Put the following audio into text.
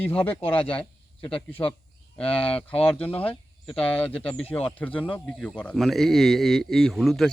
কীভাবে করা যায় সেটা কৃষক খাওয়ার জন্য হয়, সেটা যেটা বেশি অর্থের জন্য বিক্রিও করা যায়। মানে এই হলুদটা।